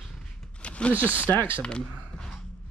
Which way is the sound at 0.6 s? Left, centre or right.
Left.